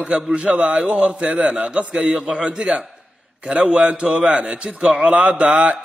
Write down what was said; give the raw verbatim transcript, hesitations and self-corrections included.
Bulshada ay u horseedeen qaska iyo qaxoontiga, kana waantoobaan jidka colaada.